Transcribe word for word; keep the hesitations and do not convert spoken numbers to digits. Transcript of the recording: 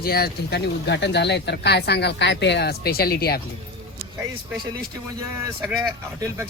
या ठिकाणी उद्घाटन झालंय, तर काय सांगाल, काय स्पेशालिटी आहे आपली? काही स्पेशलिस्ट म्हणजे सगळ्या हॉटेलपेक्षा.